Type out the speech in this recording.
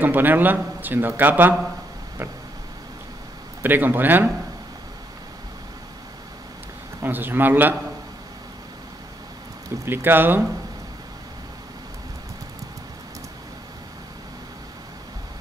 Componerla, yendo a capa, precomponer. Vamos a llamarla duplicado.